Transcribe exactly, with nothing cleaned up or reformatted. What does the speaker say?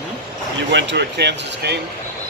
You went to a Kansas game?